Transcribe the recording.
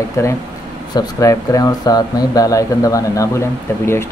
करें, सब्सक्राइब करें और साथ में ही बेल आइकन दबाना ना भूलें। तो वीडियो।